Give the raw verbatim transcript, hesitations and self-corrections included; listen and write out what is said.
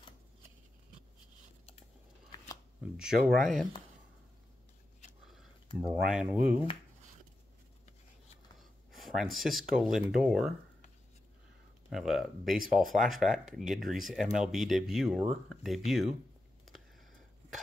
Joe Ryan. Bryan Woo. Francisco Lindor. We have a baseball flashback, Guidry's M L B debut. Debut.